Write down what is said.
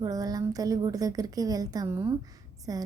గుడివల్లమ్మ తల్లి గుడి దగ్గరికి వెళ్తాము. సరే.